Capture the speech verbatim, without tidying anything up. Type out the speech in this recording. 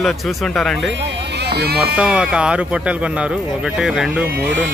చూసుంటారండి. ఇవి మొత్తం ఒక ఆరు పొట్టేలు కొన్నారు. ఒకటి, రెండు, మూడు.